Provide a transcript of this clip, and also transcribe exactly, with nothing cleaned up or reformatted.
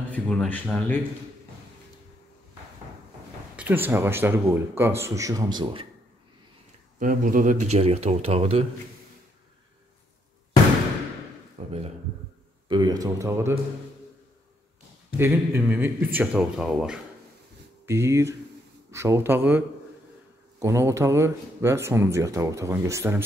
Fiqurla işlənilib. Bütün sayğacları qoyulub. Qaz, su, işıq hamısı var. Və burada da digər yataq otağıdır. Və belə böyük yataq otağıdır. Evin ümumi üç yataq otağı var. Bir uşaq otağı, qonaq otağı və sonuncu yataq otağını göstərim.